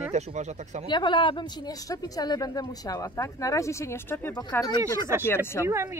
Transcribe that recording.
Też uważa tak samo? Ja wolałabym się nie szczepić, ale będę musiała, tak? Na razie się nie szczepię, bo karmię dziecko piersią.